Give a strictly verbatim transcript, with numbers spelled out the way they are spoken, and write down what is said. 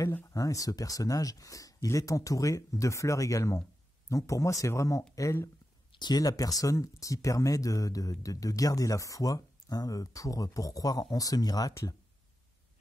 Hein, et ce personnage, il est entouré de fleurs également. Donc pour moi, c'est vraiment elle qui est la personne qui permet de, de, de, de garder la foi, hein, pour, pour croire en ce miracle.